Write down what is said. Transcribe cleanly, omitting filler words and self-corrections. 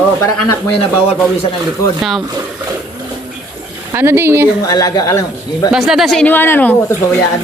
Oh, parang anak mo yan na bawal pawisan ang likod. Ano din niya? Yung alaga ka lang. Iba, Basta tas iniwanan mo. Oo, tapos pabayaan.